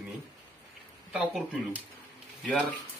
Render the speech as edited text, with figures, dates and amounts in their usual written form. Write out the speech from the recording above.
Ini kita ukur dulu biar